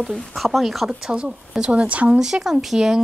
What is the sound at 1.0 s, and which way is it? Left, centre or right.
Speech, centre.